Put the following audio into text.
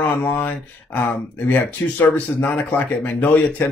Online. We have two services, 9 o'clock at Magnolia, 10